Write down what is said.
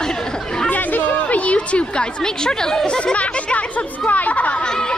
Yeah, this is for YouTube, guys. Make sure to smash that subscribe button.